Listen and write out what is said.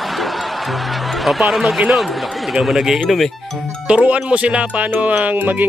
O, para mag-inom. Naku, hindi ka mo nagiinom eh. Turuan mo sila paano ang maging